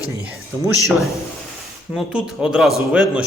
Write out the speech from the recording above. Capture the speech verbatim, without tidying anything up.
Тому що, ну, тут одразу видно,